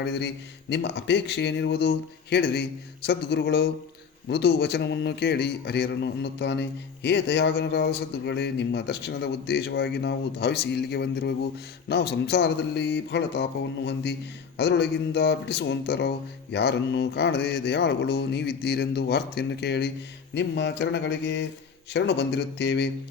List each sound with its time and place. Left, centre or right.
0.0 s speech: left